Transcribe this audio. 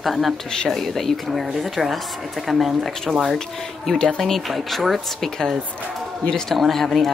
Button up to show you that you can wear it as a dress. It's like a men's extra large. You definitely need bike shorts because you just don't want to have any